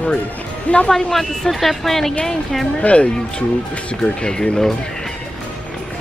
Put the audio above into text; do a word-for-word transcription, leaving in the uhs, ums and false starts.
Nobody wants to sit there playing a game, Cameron. Hey YouTube, this is the Great Cambino.